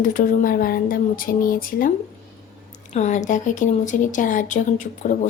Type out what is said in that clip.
দুটো রুম আর বারান্দা মুছে নিয়েছিলাম। আর দেখো এখানে মুছে নিচ্ছে, আর আর্য এখন চুপ করে।